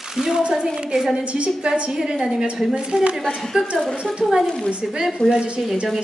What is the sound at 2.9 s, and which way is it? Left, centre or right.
Speech, right.